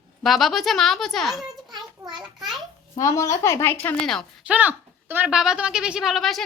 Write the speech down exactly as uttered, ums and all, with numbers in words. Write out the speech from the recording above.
বাবা বোঝা, মা বোঝা। মা মলা খায়। ভাই সামনে নাও। শোনো, তোমার বাবা তোমাকে বেশি ভালোবাসে।